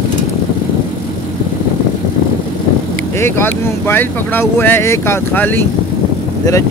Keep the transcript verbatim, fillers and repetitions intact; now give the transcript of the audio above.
एक हाथ में मोबाइल पकड़ा हुआ है, एक हाथ खाली। जरा।